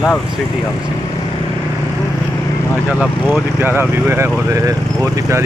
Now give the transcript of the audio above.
Love city housing. माशाल्लाह बहुत ही प्यारा व्यू है और बहुत ही प्यारी।